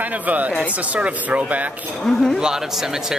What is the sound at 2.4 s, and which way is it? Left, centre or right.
Speech, centre.